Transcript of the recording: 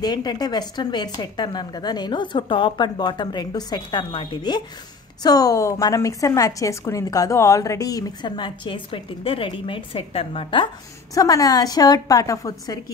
ఇదేంటంటే western wear set అన్నాను కదా నేను. So top and bottom రెండు సెట్ అనమాట ఇది. సో మనం mix and match చేసుకునింది కాదు, already mix and match చేసి పెట్టిందే రెడీమేడ్ సెట్ అనమాట. సో మన shirt part of వచ్చేసరికి.